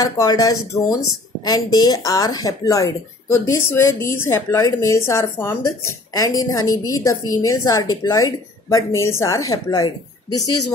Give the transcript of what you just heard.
Are called as drones and they are haploid. So this way these haploid males are formed, and in honeybee the females are diploid but males are haploid. This is